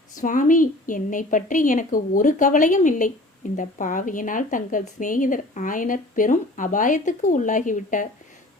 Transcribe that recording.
சுவாமி, என்னை பற்றி எனக்கு ஒரு கவலையும் இல்லை. இந்த பாவியினால் தங்கள் சிநேகிதர் ஆயனர் பெரும் அபாயத்துக்கு உள்ளாகிவிட்டார்.